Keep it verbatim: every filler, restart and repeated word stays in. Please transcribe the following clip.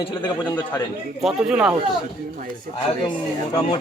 ছেলেদেরকে পর্যন্ত ছাড়েনি। কতজন আহত? একদম মোটামুটি।